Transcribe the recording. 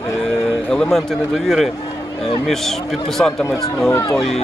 Елементи недовіри між підписантами тої.